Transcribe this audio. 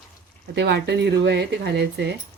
ते वाटण हिरवं आहे ते घालायचं आहे.